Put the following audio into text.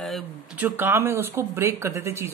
जो काम है उसको ब्रेक कर देते चीजों।